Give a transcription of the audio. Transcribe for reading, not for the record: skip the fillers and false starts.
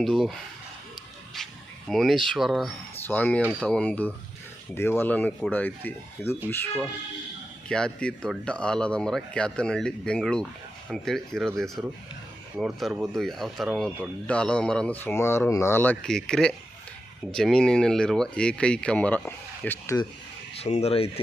ಒಂದು ಮೌನೇಶ್ವರ ಸ್ವಾಮಿ ಅಂತ ಒಂದು ದೇವಾಲಯನೂ ಕೂಡ ಐತಿ. ಇದು ವಿಶ್ವ ಖ್ಯಾತಿ ದೊಡ್ಡ ಆಲದ ಮರ, ಕ್ಯಾತನಹಳ್ಳಿ, ಬೆಂಗಳೂರು ಅಂತೇಳಿ ಇರೋದು ಹೆಸರು. ನೋಡ್ತಾ ಇರ್ಬೋದು ಯಾವ ಥರ ಒಂದು ದೊಡ್ಡ ಆಲದ ಮರ ಅಂದ್ರೆ ಸುಮಾರು 4 ಎಕರೆ ಜಮೀನಿನಲ್ಲಿರುವ ಏಕೈಕ ಮರ. ಎಷ್ಟು ಸುಂದರ ಐತಿ.